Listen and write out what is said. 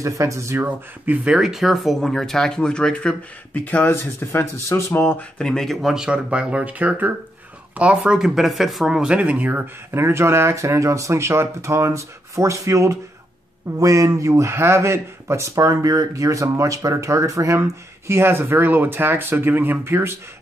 Defense is 0. Be very careful when you're attacking with Dragstrip because his defense is so small that he may get one-shotted by a large character. Off-Road can benefit from almost anything here. An Energon Axe, an Energon Slingshot, Batons, Force Field when you have it, but Sparring Gear is a much better target for him. He has a very low attack, so giving him Pierce.